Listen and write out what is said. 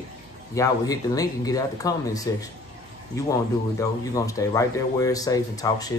Y'all will hit the link and get out the comment section. You won't do it though. You gonna stay right there where it's safe and talk shit.